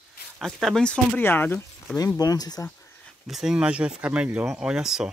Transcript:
Aqui tá bem sombreado, tá bem bom, não sei se a imagem vai ficar melhor, olha só.